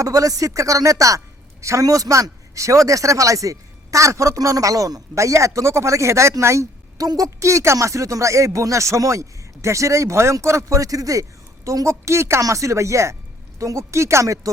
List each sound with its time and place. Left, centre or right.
0.0 s speech: right
5.1 s speech: right
7.0 s a woman's voice: right
7.3 s speech: right